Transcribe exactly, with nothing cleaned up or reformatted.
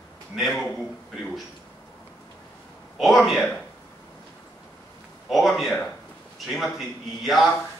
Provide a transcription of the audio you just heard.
ne mogu priuštiti. Ova mjera, ova mjera će imati i jak